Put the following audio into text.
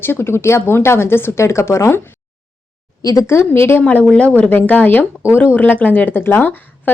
குட்டி குட்டியாக போண்டா வந்து சுட்டு எடுக்க போகிறோம். இதுக்கு மீடியம் அளவுள்ள ஒரு வெங்காயம், ஒரு உருளைக்கிழங்கு எடுத்துக்கலாம்.